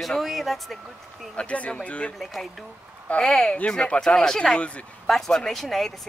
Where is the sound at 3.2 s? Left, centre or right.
Centre.